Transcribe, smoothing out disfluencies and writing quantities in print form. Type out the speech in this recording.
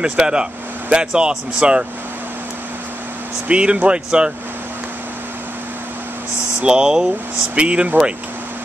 Finish that up. That's awesome, sir. Speed and brake, sir. Slow, speed and brake.